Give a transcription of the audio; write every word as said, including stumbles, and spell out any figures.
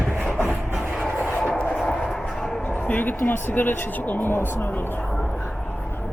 Büyük ihtimal sigara içecek, onun havasına öyle olur.